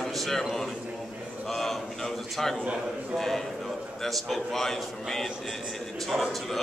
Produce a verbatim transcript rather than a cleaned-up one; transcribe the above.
Ceremony, um, you know, it was a Tiger Walk, and you know, that spoke volumes for me and, and, and to the, to the.